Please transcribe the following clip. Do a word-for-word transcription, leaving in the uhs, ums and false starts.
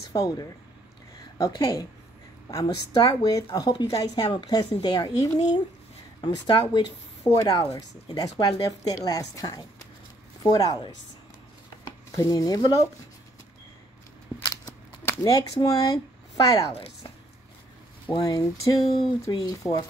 Folder. Okay, I'm gonna start with, I hope you guys have a pleasant day or evening. I'm gonna start with four dollars. And that's where I left it last time. four dollars. Put in an envelope. Next one, five dollars. One, two, three, four,